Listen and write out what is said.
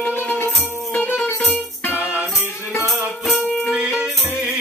Κανείς να του μιλήσει.